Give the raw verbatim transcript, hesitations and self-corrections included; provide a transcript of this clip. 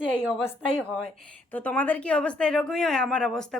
এই অবস্থাই হয়। তো তোমাদের কি অবস্থা এরকমই হয়? আমার অবস্থা।